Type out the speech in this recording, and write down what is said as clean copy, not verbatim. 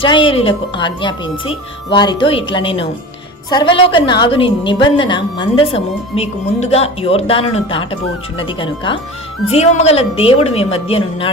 ఇశ్రాయేలీయులకు ఆజ్ఞాపించి వారితో ఇట్లనెను: సర్వలోక నాథుని నిబంధన మందసము మీకు ముందుగా యొర్దానును దాటబోచున్నది గనుక జీవముగల దేవుడు మీ మధ్యనున్నాడు.